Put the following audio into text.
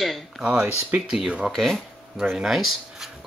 Oh, I speak to you. Okay, very nice.